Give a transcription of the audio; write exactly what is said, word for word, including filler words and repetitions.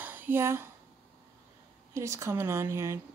Yeah, I just coming on here.